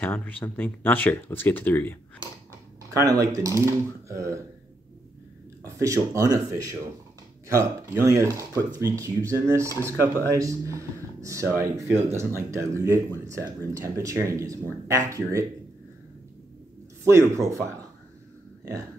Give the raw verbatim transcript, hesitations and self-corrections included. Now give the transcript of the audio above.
Town or something? Not sure. Let's get to the review. Kind of like the new uh, official, unofficial cup. You only gotta put three cubes in this, this cup of ice. So I feel it doesn't like dilute it when it's at room temperature and gets more accurate flavor profile. Yeah.